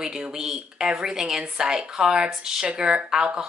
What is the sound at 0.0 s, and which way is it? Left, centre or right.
Speech, centre.